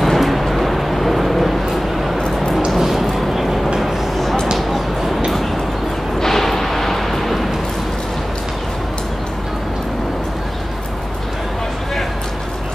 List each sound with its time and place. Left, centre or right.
0.0 s vehicle: centre
2.8 s a sound: centre
6.1 s artillery fire: centre